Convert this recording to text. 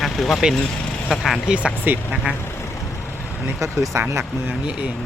ถือว่าเป็นสถานที่ศักดิ์สิทธิ์นะคะ อันนี้ก็คือศาลหลักเมืองนี่เอง